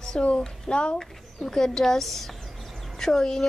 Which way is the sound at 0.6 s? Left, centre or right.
Left.